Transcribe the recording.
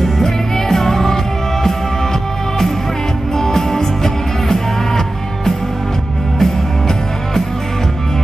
Bring it on, Grandma's gonna fly.